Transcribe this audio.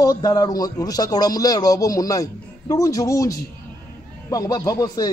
Ho ḓala luṅwe lushaka lwa mulelwa vho munna ndi lunzhi lunzhi, vhaṅwe vha bva vho.